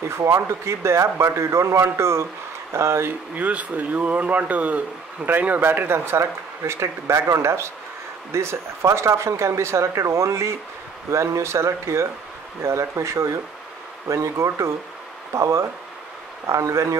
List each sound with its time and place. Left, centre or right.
0.7 s speech: right
3.3 s speech: right